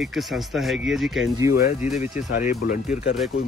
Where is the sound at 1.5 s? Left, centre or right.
Left.